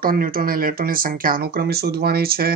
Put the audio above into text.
Proton, neutron, ઇલેક્ટ્રોનની સંખ્યા અનુક્રમે શોધવાની છે.